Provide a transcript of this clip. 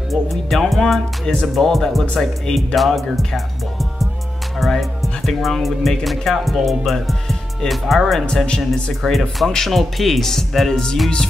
What we don't want is a bowl that looks like a dog or cat bowl. All right, nothing wrong with making a cat bowl, but if our intention is to create a functional piece that is used